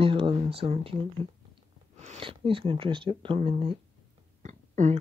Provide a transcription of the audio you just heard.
It's 11:17. He's going to stay up till midnight.